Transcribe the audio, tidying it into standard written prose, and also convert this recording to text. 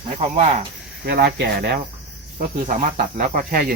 หมายความว่าเวลาแก่แล้วก็คือสามารถตัดแล้วก็แช่เย็น